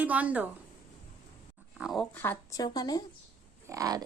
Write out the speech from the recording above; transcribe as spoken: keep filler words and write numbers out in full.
বন্ধ। ও খাচ্ছে ওখানে। আর।